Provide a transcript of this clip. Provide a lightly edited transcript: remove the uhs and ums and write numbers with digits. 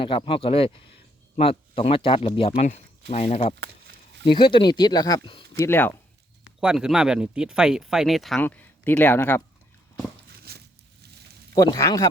นะครับเฮาก็เลย มาต้องมาจัดระเบียบมันใหม่นะครับ นี่คือตัวนี้ติดแล้วครับ ติดแล้ว ควันขึ้นมาแบบนี้ติดไฟในถังติดแล้วนะครับ ก้นถังครับ